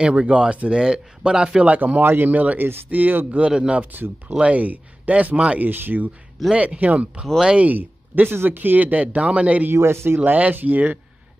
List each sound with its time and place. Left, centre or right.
0.0 s speech: right
2.0 s speech: right
2.3 s speech: right
3.3 s speech: right
5.7 s speech: right
6.5 s speech: right
7.6 s speech: right
9.7 s speech: right
10.2 s speech: right